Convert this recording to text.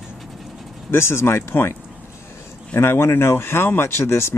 This is my point. And I want to know how much of this